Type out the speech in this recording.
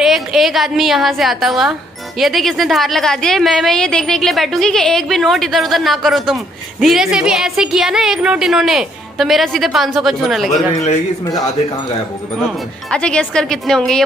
एक आदमी यहाँ से आता हुआ, ये देख इसने धार लगा दी है। मैं ये देखने के लिए बैठूंगी कि एक भी नोट इधर उधर ना करो तुम। धीरे से भी ऐसे किया ना एक नोट इन्होंने, तो मेरा सीधे 500 का चूना लगेगा। नहीं लगेगी, इसमें से आधे कहाँ गायब हो गए पता तुम्हें? अच्छा गेस कर कितने होंगे ये।